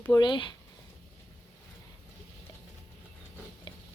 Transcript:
উপরে।